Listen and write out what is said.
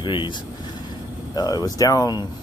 Degrees. It was down.